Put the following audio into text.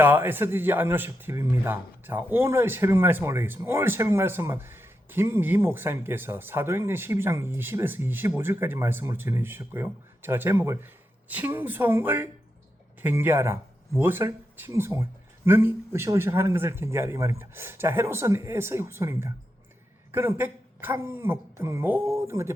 자, SDG 안요셉 TV입니다. 자, 오늘 새벽 말씀 올리겠습니다. 오늘 새벽 말씀은 김미 목사님께서 사도행전 12장 20에서 25절까지 말씀으로 전해주셨고요. 제가 제목을 칭송을 경계하라. 무엇을? 칭송을. 넘이 으쌰으쌰 하는 것을 경계하라 이 말입니다. 자, 헤롯은 에서의 후손입니다. 그는 백향목 등 모든 것들이